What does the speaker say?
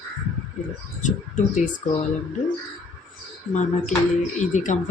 ఇలా చుట్టూ తీసుకోవాలండి. మనకి ఇది కంఫర్ట్.